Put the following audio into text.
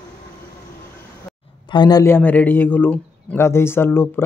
Finally ଆମେ ready ହେଇଗଲୁ, ଗାଧେଇ ସାରିଲୁ ପୁରା।